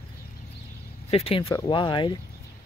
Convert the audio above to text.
15 foot wide.